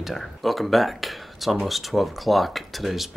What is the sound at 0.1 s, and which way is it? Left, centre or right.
Speech, centre.